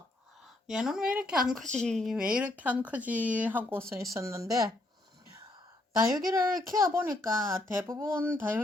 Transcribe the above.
얘는 왜 이렇게 안 크지? 왜 이렇게 안 크지? 하고서 있었는데 다육이를 키워보니까 대부분.